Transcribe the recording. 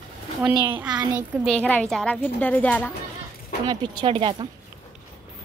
उन्हें आने को देख रहा बेचारा, फिर डर जा रहा, तो मैं पीछे हट जाता हूँ।